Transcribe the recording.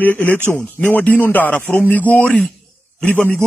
Elections ne wadino ndara from Migori, River Migori.